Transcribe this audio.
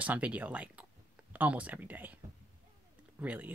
Some video like almost every day, really.